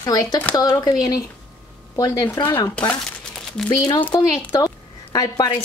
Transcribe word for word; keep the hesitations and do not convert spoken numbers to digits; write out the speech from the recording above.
Bueno, esto es todo lo que viene por dentro de la lámpara. Vino con esto. Al parecer.